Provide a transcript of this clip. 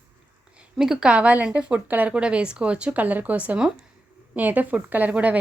మీకు కావాలంటే food colour కూడా వేసుకోవచ్చు కలర్ కోసము. నేనైతే ఫుడ్ కలర్ కూడా.